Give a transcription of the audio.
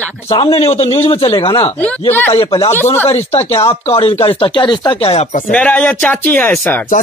सामने नहीं, वो तो न्यूज में चलेगा ना। ये बताइए पहले, आप दोनों का रिश्ता क्या है, आपका और इनका रिश्ता क्या, रिश्ता क्या है आपका? मेरा ये चाची है सर।